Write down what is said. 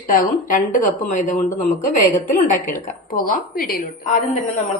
ഇഷ്ടാകും. 2 cup മൈദ കൊണ്ട് നമുക്ക് വേഗത്തിൽ ഉണ്ടാക്കിയെടുക്കാം. പോകാം വീഡിയോയിലോട്ട്. ആദ്യം തന്നെ നമ്മൾ